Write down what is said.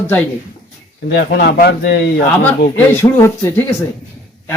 যাইনি। কিন্তু এখন আবার যে এই আপনার বউকে আবার এই শুরু হচ্ছে, ঠিক আছে।